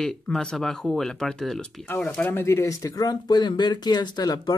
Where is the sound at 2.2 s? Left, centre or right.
Left.